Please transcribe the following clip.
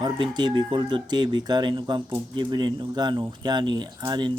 Marvin TV, Coldod TV, Karen Ocampo, Jibilin Ugano, Johnny, Alin.